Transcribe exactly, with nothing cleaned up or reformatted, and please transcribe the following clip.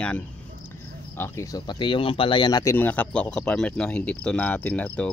Yan. Okay, so pati yung ampalaya natin mga kapwa ko ka-farmers, no, hindi to natin na to.